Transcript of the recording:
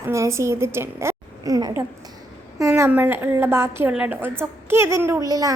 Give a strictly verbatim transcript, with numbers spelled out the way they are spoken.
അങ്ങനെ ചെയ്തിട്ടുണ്ട് ഉം, കേട്ടോ. നമ്മൾ ഉള്ള ബാക്കിയുള്ള ഡോൾസൊക്കെ ഇതിന്റെ ഉള്ളിലാണ്.